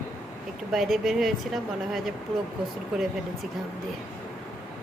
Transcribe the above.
একটু বাইরে বের হয়েছিলাম, মনে হয় যে পুরো গোসল করে ফেলেছি ঘাম দিয়ে।